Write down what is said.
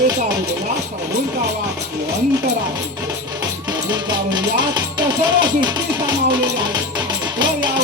हृदयात प्रभूंचा वास निरंतर आहे आणि प्रभूंच्या हृदयात तर सर्व सृष्टी सामावलेली आहे. आणि तर या.